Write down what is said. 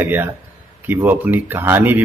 गया कि वो अपनी कहानी भी।